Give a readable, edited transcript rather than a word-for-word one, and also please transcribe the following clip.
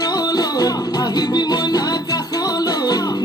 আহিবি মইনা কাষলৈ।